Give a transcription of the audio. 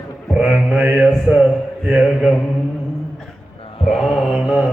പ്രണയ സത്യകം പ്രാണ.